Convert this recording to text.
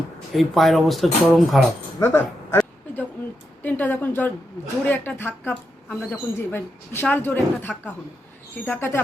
এই পায়ের অবস্থা চরম খারাপ। দাদা, ওই যখন ট্রেনটা যখন জোরে একটা ধাক্কা, আমরা যখন যে বিশাল জোরে একটা ধাক্কা হলো, সেই ধাক্কাতে।